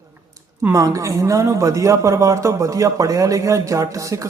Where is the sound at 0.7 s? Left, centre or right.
Right.